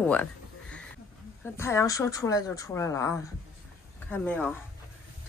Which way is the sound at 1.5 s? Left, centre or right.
Centre.